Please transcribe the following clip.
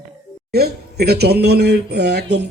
এটা চন্দনের একদম।